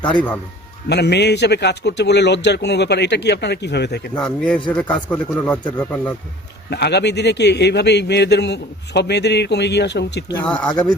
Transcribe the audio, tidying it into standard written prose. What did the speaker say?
তারই ভালো। মানে মেয়ে হিসেবে কাজ করতে বলে লজ্জার কোনো ব্যাপার, এটা কি আপনারা কিভাবে দেখেন? না, মেয়ে হিসেবে কাজ করলে কোনো লজ্জার ব্যাপার না তো। না, আগামী দিনে কি এইভাবে এই মেয়েদের সব মেয়েদের এরকম এগিয়ে আসা উচিত কি? আগামী।